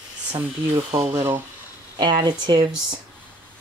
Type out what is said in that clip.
Some beautiful little additives.